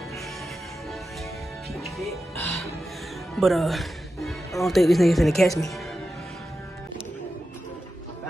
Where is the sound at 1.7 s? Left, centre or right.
Centre.